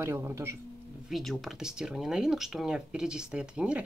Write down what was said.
Говорила вам тоже в видео про тестирование новинок, что у меня впереди стоят виниры.